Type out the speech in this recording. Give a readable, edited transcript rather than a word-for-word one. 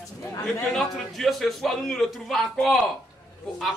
Et que notre Dieu, ce soir, nous nous retrouvons encore pour.